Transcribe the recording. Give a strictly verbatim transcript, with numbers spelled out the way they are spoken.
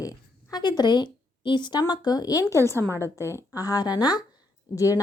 ಹಾಗಿದ್ರೆ ಈ ಸ್ಟಮಕ್ ಏನು ಕೆಲಸ ಮಾಡುತ್ತೆ? ಆಹಾರನ ಜೀರ್ಣ.